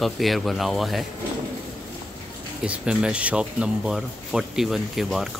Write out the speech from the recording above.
का पेयर बना हुआ है। इसमें मैं शॉप नंबर 41 के बाहर।